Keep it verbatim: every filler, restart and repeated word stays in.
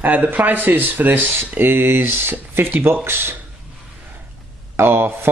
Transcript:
Uh, the prices for this is fifty bucks or